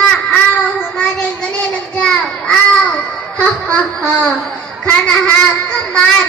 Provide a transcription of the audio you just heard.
आओ हमारे गले लग जाओ, आओ. हा हा हा. खान हाक. मार.